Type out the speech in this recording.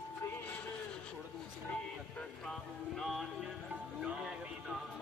थोड़ा दूर से।